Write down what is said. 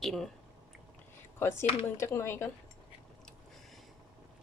กิน ขอซิมเบิ่งจักหน่อยก่อน